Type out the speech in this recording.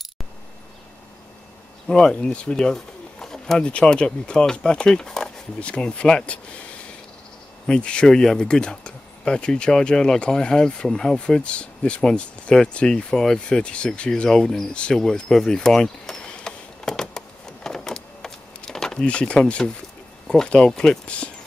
Right, in this video, how to charge up your car's battery if it's gone flat. Make sure you have a good battery charger like I have from Halfords. This one's 35, 36 years old and it still works perfectly fine. Usually comes with crocodile clips.